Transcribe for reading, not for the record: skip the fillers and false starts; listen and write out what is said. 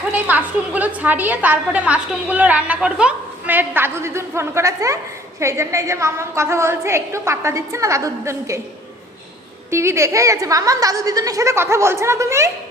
এখন এই মাশরুমগুলো ছাড়িয়ে তারপরে মাশরুমগুলো রান্না করব। মেয়ের দাদু দিদুন ফোন করেছে, সেই জন্য এই যে মামাম কথা বলছে, একটু পাত্তা দিচ্ছে না দাদু দিদুনকে, টিভি দেখেই যাচ্ছে। মামাম দাদু দিদুনের সাথে কথা বলছে না তুমি?